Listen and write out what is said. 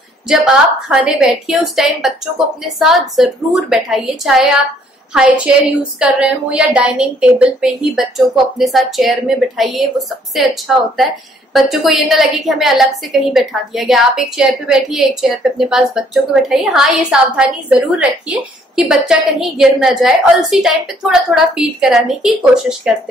जब आप खाने बैठिए उस टाइम बच्चों को अपने साथ जरूर बैठाइए, चाहे आप high chair use कर रहे हो या डाइनिंग टेबल पे ही बच्चों को अपने साथ चेयर में बैठाइए, वो सबसे अच्छा होता है। बच्चों को ये ना लगे कि हमें अलग से कहीं बैठा दिया गया। आप एक चेयर पे बैठिए, एक चेयर पे अपने पास बच्चों को बैठाइए। हाँ, ये सावधानी जरूर रखिए कि बच्चा कहीं गिर ना जाए और उसी टाइम पे थोड़ा थोड़ा फीड कराने की कोशिश करते।